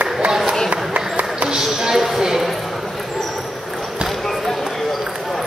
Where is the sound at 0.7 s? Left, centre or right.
Right.